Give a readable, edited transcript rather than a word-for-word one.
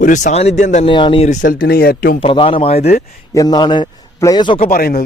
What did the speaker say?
ഒരു സാന്നിധ്യം തന്നെയാണ് ഈ റിസൾട്ടിന് ഏറ്റവും പ്രധാനമായത് എന്നാണ് പ്ലേയേഴ്സൊക്കെ പറയുന്നത്.